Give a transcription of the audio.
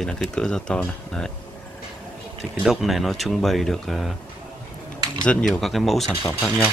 Là cái cỡ ra to này. Đấy. Thì cái đốc này nó trưng bày được rất nhiều các cái mẫu sản phẩm khác nhau.